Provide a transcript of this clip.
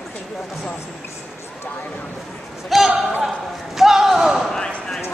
Died.